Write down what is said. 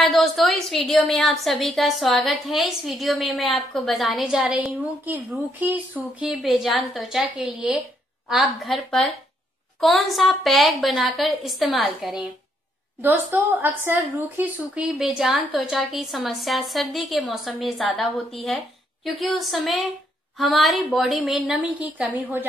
दोस्तों, इस वीडियो में आप सभी का स्वागत है। इस वीडियो में मैं आपको बताने जा रही हूँ कि रूखी सूखी बेजान त्वचा के लिए आप घर पर कौन सा पैक बनाकर इस्तेमाल करें। दोस्तों, अक्सर रूखी सूखी बेजान त्वचा की समस्या सर्दी के मौसम में ज्यादा होती है, क्योंकि उस समय हमारी बॉडी में नमी की कमी हो